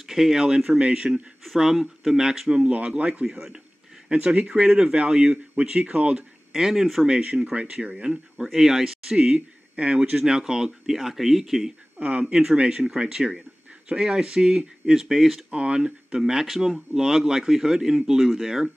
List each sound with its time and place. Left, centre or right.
0.0 s speech: centre
1.4 s speech: centre
2.5 s speech: right
3.3 s speech: centre
4.1 s speech: right; by 7.1 s centre
7.1 s speech: centre
10.1 s speech: centre
12.0 s speech: right; by 15.4 s centre
15.5 s speech: right